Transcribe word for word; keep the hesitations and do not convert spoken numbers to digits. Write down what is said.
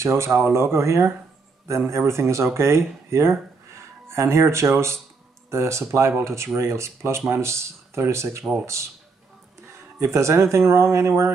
Shows our logo here, then everything is okay here. And here it shows the supply voltage rails, plus minus thirty-six volts. If there's anything wrong anywhere,